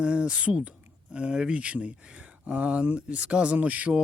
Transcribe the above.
Суд вічний. Сказано, що